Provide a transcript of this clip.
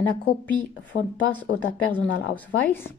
هنا Kopie von Pass oder Personalausweis.